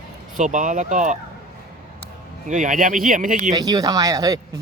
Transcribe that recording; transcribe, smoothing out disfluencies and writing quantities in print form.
โซบะแล้วก็ เงยอย่างยามไอ้เหี้ยไม่ใช่ยิม จะฮิวทำไมล่ะเฮ้ย